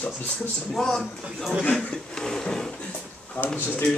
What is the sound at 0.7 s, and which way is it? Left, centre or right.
Speech, centre.